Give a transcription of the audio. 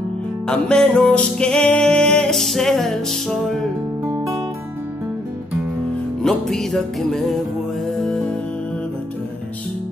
A menos que sea el sol, no pida que me vuelva atrás.